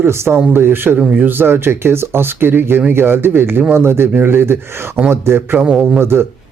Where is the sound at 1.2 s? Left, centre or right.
Right.